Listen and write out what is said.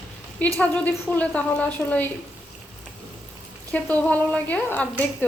পিঠা যদি ফুলে তাহলে আসলে খেতেও ভালো লাগে আর দেখতেও।